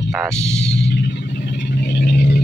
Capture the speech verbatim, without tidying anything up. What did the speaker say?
Atas.